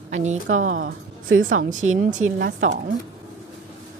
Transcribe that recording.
อันนี้ก็ซื้อ2ชิ้นชิ้นละ2